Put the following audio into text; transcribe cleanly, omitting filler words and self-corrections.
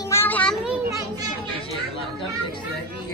She had a lot of cupcakes today.